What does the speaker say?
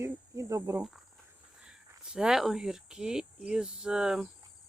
І добро. Це огірки із.